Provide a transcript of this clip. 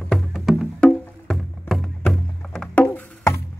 (no speech)